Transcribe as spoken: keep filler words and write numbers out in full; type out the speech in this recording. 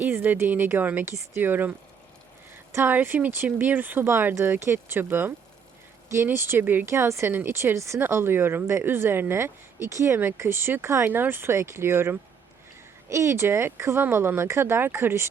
İzlediğini görmek istiyorum. Tarifim için bir su bardağı ketçabı genişçe bir kasenin içerisine alıyorum ve üzerine iki yemek kaşığı kaynar su ekliyorum. İyice kıvam alana kadar karıştırıyorum.